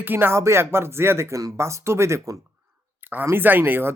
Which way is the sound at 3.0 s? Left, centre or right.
Right.